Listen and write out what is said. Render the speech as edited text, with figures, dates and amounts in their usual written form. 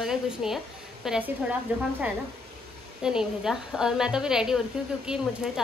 वगैरह कुछ नहीं है, पर ऐसे थोड़ा जुकाम सा है ना, तो नहीं भेजा। और मैं तो अभी रेडी हो रही हूँ क्योंकि मुझे।